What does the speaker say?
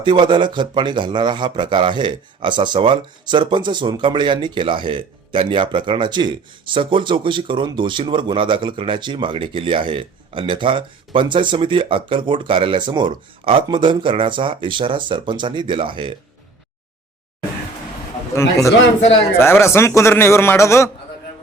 जातीवादाला खतपाणी घालणारा हा प्रकार आहे, असा सवाल सरपंच सोनकांबळे यांनी केला आहे. त्यांनी या प्रकरणाची सखोल चौकशी करून दोषींवर गुन्हा दाखल करण्याची मागणी केली आहे. अन्यथा पंचायत समिती अक्कलकोट कार्यालयासमोर आत्मदहन करण्याचा इशारा सरपंचांनी दिला आहे. ಸುಮ್ ಕುಂದ್ರ ಸಾಹೇಬ್ರ, ಸುಮ್ ಕುಂದ್ರ. ಇವ್ರು ಮಾಡೋದು.